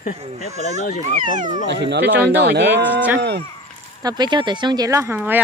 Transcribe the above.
Tam sim no loj li no na. Tau 30 tawm xyoo ces loj heev os yom.